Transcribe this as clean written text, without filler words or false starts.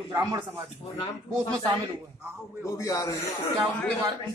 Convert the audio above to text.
ब्राह्मण समाज वो उसमें शामिल हुए हैं, वो भी आ रहे हैं। तो क्या उनके बारे?